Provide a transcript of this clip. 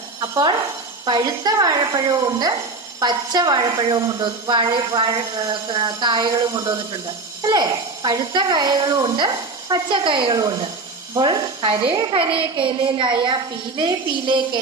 അപ്പോൾ പഴുത്ത വാഴപ്പഴവും ഉണ്ട്, പച്ച വാഴപ്പഴവും കൊണ്ട് കായകളും കൊണ്ടുവന്നിട്ടുണ്ട് അല്ലേ? പഴുത്ത കായകളും ഉണ്ട്, പച്ച കായകളും ഉണ്ട്. അപ്പോൾ ഹരേ ഹരേ കേലേലായ പീലേ പീലേ.